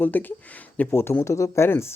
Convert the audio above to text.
বলতে কি, যে প্রথমত তো প্যারেন্টস।